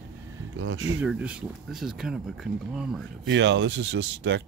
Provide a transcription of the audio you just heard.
Gosh. These are just, this is kind of a conglomerate of Yeah, this is just stacked.